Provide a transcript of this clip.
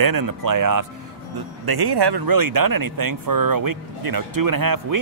Been in the playoffs. The Heat haven't really done anything for a week, 2.5 weeks.